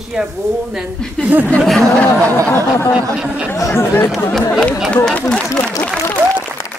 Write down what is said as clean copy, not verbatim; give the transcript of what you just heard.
Hier wohnen.